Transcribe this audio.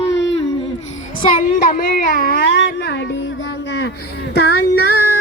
செந்தமிழர் நாடுதாங்க. தானா.